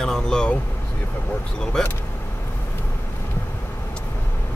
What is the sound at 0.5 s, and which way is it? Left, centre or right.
Vehicle, left.